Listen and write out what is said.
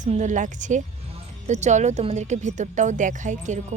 সুন্দর লাগছে। তো চলো তোমাদেরকে ভেতরটাও দেখাই কীরকম।